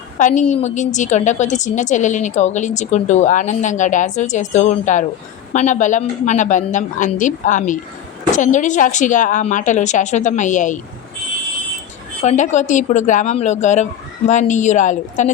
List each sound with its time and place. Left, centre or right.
0.2 s a woman's voice: left
12.2 s a woman's voice: left